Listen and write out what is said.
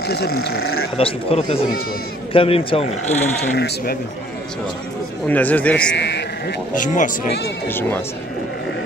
ثلاثة النتوات. 11 ذكر وثلاثة النتوات، كاملين متاومين. كلهم متاومين 7 بهم. والنعجات ديال جموع صغير. جموع صغير.